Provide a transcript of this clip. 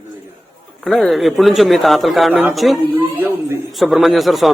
అంటే ఎప్పటి నుంచో మీ తాతల కాడ నుంచి ముందు నుంచే ఉంది. సుబ్రహ్మణ్యేశ్వర స్వామి.